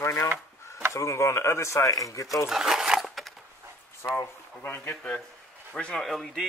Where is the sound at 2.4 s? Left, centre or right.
Centre.